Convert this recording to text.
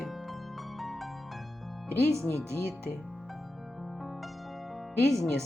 Різні діти, різні.